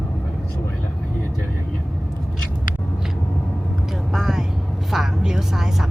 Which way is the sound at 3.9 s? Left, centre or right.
Centre.